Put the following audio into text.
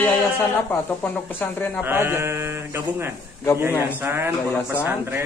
Yayasan apa atau pondok pesantren apa aja? Gabungan. Gabungan. Yayasan, pondok pesantren.